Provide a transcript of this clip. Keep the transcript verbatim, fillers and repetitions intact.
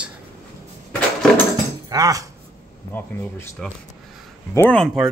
Ah, knocking over stuff. Voron parts.